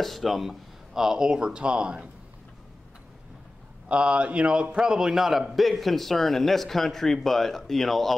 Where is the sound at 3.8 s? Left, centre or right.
Right; by 8.1 s centre.